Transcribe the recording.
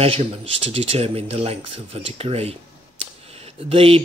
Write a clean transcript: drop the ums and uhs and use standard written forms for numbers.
Measurements to determine the length of a degree. The